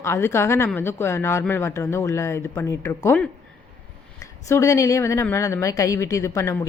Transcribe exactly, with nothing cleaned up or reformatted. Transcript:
அதுக்காக நம்ம வந்து நார்மல் வாட்டர் வந்து உள்ளே இது பண்ணிகிட்ருக்கோம். சுடுதண்ணிலேயே வந்து நம்மளால் அந்த மாதிரி கை விட்டு இது பண்ண முடியும்.